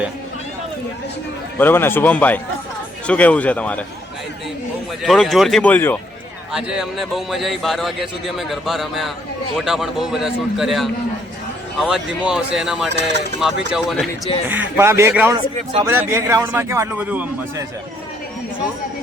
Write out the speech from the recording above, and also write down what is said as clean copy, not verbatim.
બરોબર ને શુભમભાઈ, શું કહેવું છે તમારે? થોડુંક જોરથી બોલજો. આજે અમને બહુ મજા આવી. 12 વાગ્યા સુધી અમે ગરબા રમ્યા, ફોટા પણ બહુ બધા શૂટ કર્યા. અવાજ ધીમો આવશે એના માટે માફી ચાહું અને નીચે પણ આ બેકગ્રાઉન્ડ, આ બધા બેકગ્રાઉન્ડમાં કેમ આટલું બધું આમ હસે છે? શું?